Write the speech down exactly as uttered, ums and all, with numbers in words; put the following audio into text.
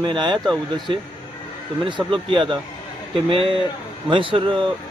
मैंने आया था उधर से, तो मैंने सब लोग किया था कि मैं महेश्वर।